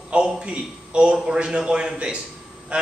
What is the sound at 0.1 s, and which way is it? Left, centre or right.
A man's voice, right.